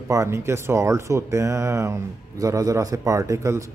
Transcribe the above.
पानी के सॉल्ट्स होते हैं, ज़रा ज़रा से पार्टिकल्स।